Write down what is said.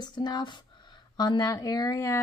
Enough on that area.